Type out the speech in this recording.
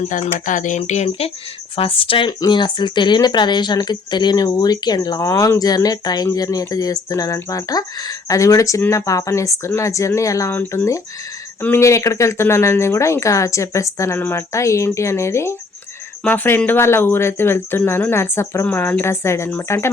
అనమాట. అదేంటి అంటే ఫస్ట్ టైం నేను అసలు తెలియని ప్రదేశానికి, తెలియని ఊరికి and long journey, train journey అయితే చేస్తున్నాను అనమాట. అది కూడా చిన్న పాపని వేసుకుని నా జర్నీ ఎలా ఉంటుంది, నేను ఎక్కడికి వెళ్తున్నాను అనేది కూడా ఇంకా చెప్పేస్తాను అనమాట. ఏంటి అనేది మా ఫ్రెండ్ వాళ్ళ ఊరైతే వెళ్తున్నాను, నరసాపురం ఆంధ్ర సైడ్ అనమాట. అంటే.